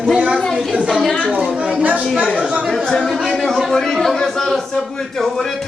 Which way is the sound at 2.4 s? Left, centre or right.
Right.